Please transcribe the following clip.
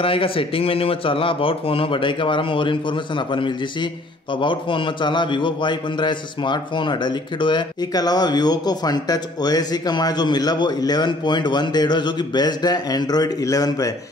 आएगा setting menu में चला, अबाउट फोन में बढ़ाई के बारे में और इन्फॉर्मेशन अपन मिल जिसी। तो अबाउट फोन में चला, Vivo Y15s smartphone अड़ा लिखेड़ो है। एक अलावा वीवो को फनटच OS का माय जो मिला वो 11.1 देड़ो है, जो कि बेस्ड है एंड्रॉइड 11 पे।